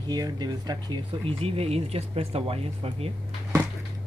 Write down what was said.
Here they will stuck here. So easy way is just press the wires from here.